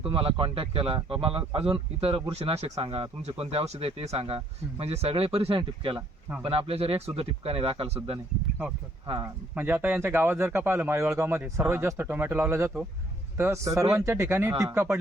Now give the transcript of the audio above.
तुम्हाला कॉन्टॅक्ट केला का मला अजून इतर बुरशीनाशक सांगा, तुमचे कोणते औषध आहे ते सांगा. म्हणजे सगळे परेशान टिपक्याला, पण आपल्या जर एक सुद्धा टिपका नाही, दाखल सुद्धा नाही. हा. म्हणजे आता यांच्या गावात जर का पाहिलं, माळीवाडगावमध्ये सर्वात जास्त टोमॅटो लावला जातो, तर सर्वांच्या ठिकाणी टिपका.